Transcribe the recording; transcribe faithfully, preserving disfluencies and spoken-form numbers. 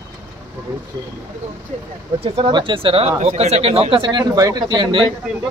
వచ్చేసారా? ఒక్క సెకండ్, ఒక్క సెకండ్ బయటకు తీయండి.